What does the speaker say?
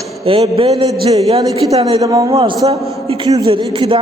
B ile C yani iki tane eleman varsa 2 üzeri 2'den.